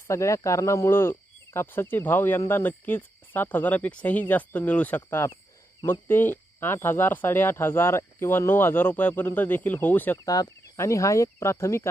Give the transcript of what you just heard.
सगळ्या कारणामुळं कापसाचे भाव यंदा नक्कीच 7,000पेक्षाही जास्त मिळू शकतात. मग ते 8,000, 8,500 किंवा 9,000 रुपयापर्यंत देखील होऊ शकतात. आणि हा एक प्राथमिक.